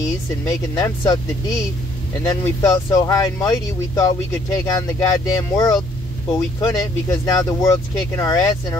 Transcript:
And making them suck the D. And then we felt so high and mighty, we thought we could take on the goddamn world, but we couldn't because now the world's kicking our ass and